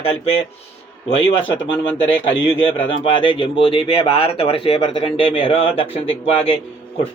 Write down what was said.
కల్పే వైవస్వతమన్వంతరే కలియుగే ప్రథమపాదే జంబూదీపే భారతవర్షే భరతఖండే marrow దక్షిణ దిగ్భాగే.